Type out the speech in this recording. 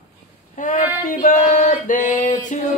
Happy birthday to